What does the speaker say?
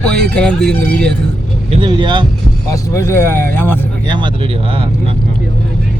போய் கல்யாணத்துக்கு இந்த வீடியோ எடுத்தது. எந்த video? First first ஏமாத்துற. ஏமாத்துற வீடியோவா?